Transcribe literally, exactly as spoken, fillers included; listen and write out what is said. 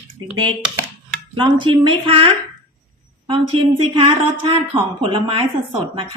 เด็กๆ ลองชิมไหมคะ ลองชิมสิคะรสชาติของผลไม้สดๆนะคะ